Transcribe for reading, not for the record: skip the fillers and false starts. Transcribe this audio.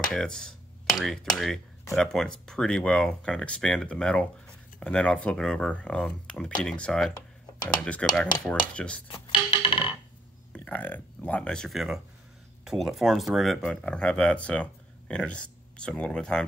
Hits, 3, 3. At that point, it's pretty well kind of expanded the metal. And then I'll flip it over on the peening side and then just go back and forth. Just, you know, a lot nicer if you have a tool that forms the rivet, but I don't have that. So, you know, just spend a little bit of time.